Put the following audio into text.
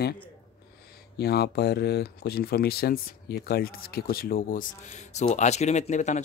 हैं। यहाँ पर कुछ इन्फॉर्मेशंस, ये कल्ट्स के कुछ लोगोस। सो आज की वीडियो में इतने बताना।